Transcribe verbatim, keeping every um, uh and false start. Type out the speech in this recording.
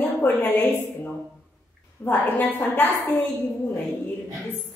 Nieko neleistino. Va, ir net fantastiniai gyvūnai, ir vis.